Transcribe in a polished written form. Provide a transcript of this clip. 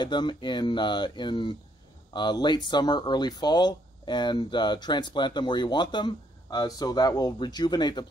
Them in late summer, early fall, and transplant them where you want them. So that will rejuvenate the